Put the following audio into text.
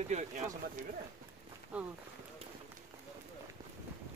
त्यो यहाँसम्म थियो। अँ।